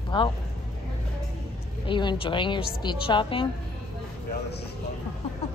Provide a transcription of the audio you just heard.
Well, are you enjoying your speed shopping? Yeah, this is fun.